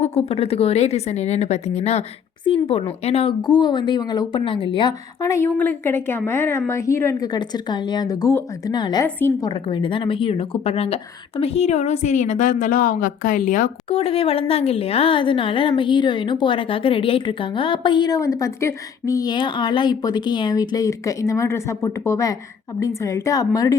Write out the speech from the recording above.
கூப்பிட்றதுக்கு ஒரே ரீசன் என்னென்னு பார்த்தீங்கன்னா சீன் போடணும். ஏன்னா கூவை வந்து இவங்க லவ் பண்ணாங்க இல்லையா, ஆனால் இவங்களுக்கு கிடைக்காம நம்ம ஹீரோயினுக்கு கிடச்சிருக்கான் இல்லையா அந்த கூ, அதனால சீன் போடுறதுக்கு வேண்டி தான் நம்ம ஹீரோயினை கூப்பிட்றாங்க. நம்ம ஹீரோயினும் சரி என்னதான் இருந்தாலும் அவங்க அக்கா இல்லையா, கூடவே வளர்ந்தாங்க இல்லையா, அதனால நம்ம ஹீரோயினும் போகிறக்காக ரெடி ஆகிட்டு இருக்காங்க. அப்போ ஹீரோ வந்து பார்த்துட்டு, நீ ஏன் ஆளாக இப்போதைக்கு என் வீட்டில் இருக்க, இந்த மாதிரி ட்ரெஸ்ஸாக போட்டு போவ அப்படின்னு சொல்லிட்டு மறுபடியும்.